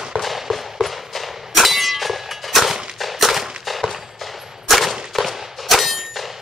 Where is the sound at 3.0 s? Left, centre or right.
Centre.